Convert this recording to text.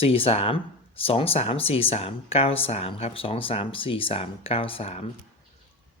43 23 43 93 ครับ 23 43 93